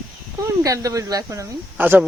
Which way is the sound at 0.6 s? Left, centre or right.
Right.